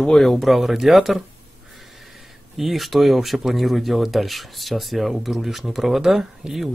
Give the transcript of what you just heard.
Я убрал радиатор. И что я вообще планирую делать дальше? Сейчас я уберу лишние провода и